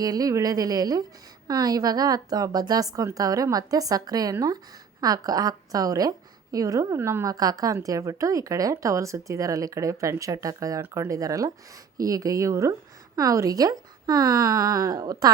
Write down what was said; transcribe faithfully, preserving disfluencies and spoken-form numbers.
ಎಲ್ಲಿ ವೀಳ್ಯದೆಲೆಯಲ್ಲಿ ಇವಾಗ ಬದಲಾಸ್ಕೊತಾವ್ರೆ ಮತ್ತು ಸಕ್ಕರೆಯನ್ನು ಹಾಕಿ ಹಾಕ್ತವ್ರೆ ಇವರು ನಮ್ಮ ಕಾಕ ಅಂತೇಳ್ಬಿಟ್ಟು. ಈ ಕಡೆ ಟವಲ್ ಸುತ್ತಿದಾರಲ್ಲ, ಈ ಕಡೆ ಪ್ಯಾಂಟ್ ಶರ್ಟ್ ಹಾಕ ಹಾಕೊಂಡಿದಾರಲ್ಲ ಈಗ ಇವರು ಅವರಿಗೆ.